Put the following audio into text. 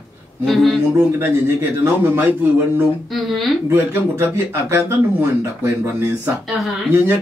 Mũndũ ũngĩ ndanyenyekete, na ũme maithũĩwe nũu. Ndweke ngũtavye, aketha nĩmwenda kwendwa nesa. Nyenyekea.